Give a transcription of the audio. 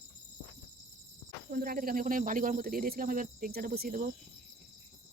বন্ধুরা, আগে থেকে আমি ওখানে বালি গরম করতে দিয়ে দিয়েছিলাম, এবার ডেকচাটা বসিয়ে দেবো।